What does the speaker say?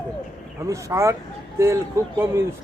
আমি সার তেল খুব কম ইউজ।